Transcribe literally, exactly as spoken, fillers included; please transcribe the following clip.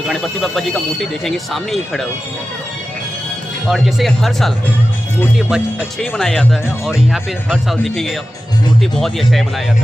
गणपति बप्पा जी का मूर्ति देखेंगे, सामने ही खड़ा हो। और जैसे हर साल मूर्ति अच्छे ही बनाया जाता है और यहाँ पे हर साल देखेंगे आप मूर्ति बहुत ही अच्छा ही बनाया जाता है।